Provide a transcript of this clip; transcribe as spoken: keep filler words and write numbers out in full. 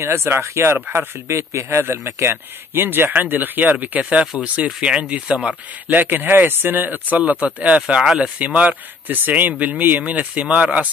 أزرع خيار بحرف البيت بهذا المكان، ينجح عندي الخيار بكثافة ويصير في عندي ثمر. لكن هاي السنة تسلطت آفة على الثمار، تسعين بالمية من الثمار.